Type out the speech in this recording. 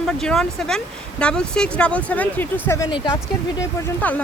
Number 01766773278। আজকের video পর্যন্ত, আল্লাহ।